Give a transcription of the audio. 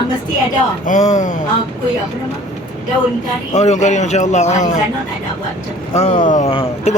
Mesti ada. Kuih apa nama? Daun kari. Oh, daun kari, masya-Allah. Di sana tak ada buat macam tu. Tu.